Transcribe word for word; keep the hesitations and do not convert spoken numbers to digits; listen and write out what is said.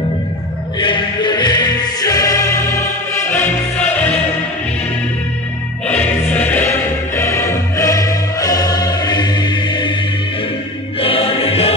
Indonesia.